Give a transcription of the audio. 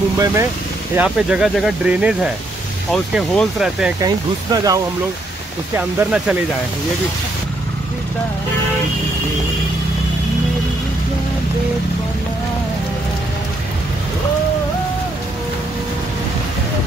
मुंबई में यहाँ पे जगह जगह ड्रेनेज है और उसके होल्स रहते हैं, कहीं घुस ना जाओ हम लोग, उसके अंदर ना चले जाएं। ये भी।